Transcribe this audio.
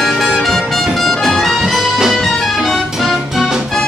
(no speech)